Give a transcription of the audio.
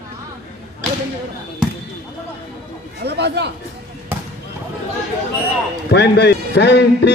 Point by 5-3.